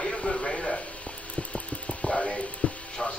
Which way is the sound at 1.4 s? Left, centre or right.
Left.